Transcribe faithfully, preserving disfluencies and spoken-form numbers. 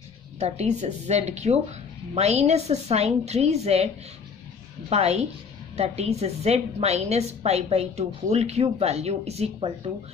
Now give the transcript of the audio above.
That is z cube minus sine three z by, that is z minus pi by two whole cube value is equal to.